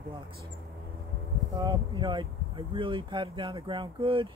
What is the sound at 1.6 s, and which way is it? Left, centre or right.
Speech, centre.